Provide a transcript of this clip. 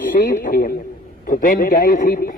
Received him, to them gave he.